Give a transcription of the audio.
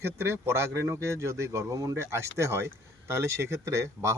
ক্ষেত্রে পরাগরেণুকে যদি গর্ভমুণ্ডে আসতে হয় তাহলে সেক্ষেত্রে